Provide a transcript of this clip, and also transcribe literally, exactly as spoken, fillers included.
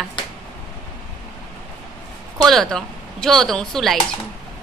ખોલો તો, જો તો હું શું લાવી છું.